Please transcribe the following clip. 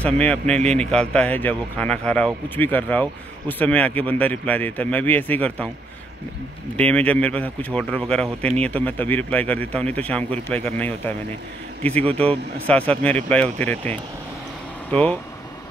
समय अपने लिए निकालता है, जब वो खाना खा रहा हो, कुछ भी कर रहा हो, उस समय आके बंदा रिप्लाई देता है। मैं भी ऐसे ही करता हूँ। डे में जब मेरे पास कुछ ऑर्डर वगैरह होते नहीं है तो मैं तभी रिप्लाई कर देता हूँ, नहीं तो शाम को रिप्लाई करना ही होता है मैंने। किसी को तो साथ साथ में रिप्लाई होते रहते हैं। तो।